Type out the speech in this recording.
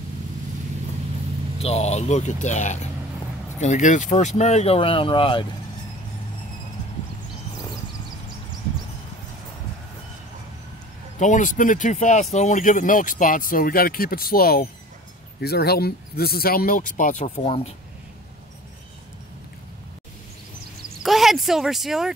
Oh, look at that. It's going to get its first merry-go-round ride. Don't want to spin it too fast. I don't want to give it milk spots, so we got to keep it slow. This is how milk spots are formed. Go ahead, Silver Stealer.